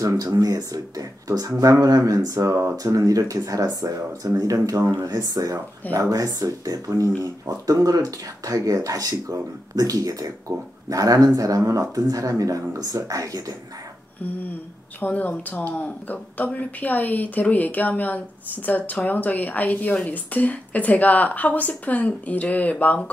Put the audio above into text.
정리했을 때, 또 상담을 하면서 저는 이렇게 살았어요, 저는 이런 경험을 했어요 라고 했을 때 본인이 어떤 거를 뚜렷하게 다시금 느끼게 됐고 나라는 사람은 어떤 사람이라는 것을 알게 됐나요? 저는 엄청, 그러니까 WPI대로 얘기하면 진짜 전형적인 idealist? 제가 하고 싶은 일을 마음껏